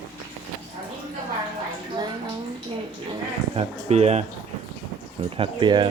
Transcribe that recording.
ถักเปีย หนูถักเปีย